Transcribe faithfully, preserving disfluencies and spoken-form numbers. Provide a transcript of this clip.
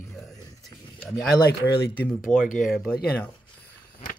Uh, I mean, I like early Dimmu Borgir, but you know.